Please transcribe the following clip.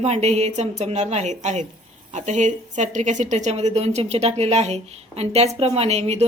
भांडे हे चमचमणार नाहीत आहेत. आता हे सायट्रिक ॲसिड त्याच्यामध्ये 2 चमचे टाकलेलं आहे आणि त्याचप्रमाणे मी 2